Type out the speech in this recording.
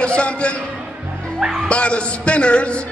Something by the Spinners.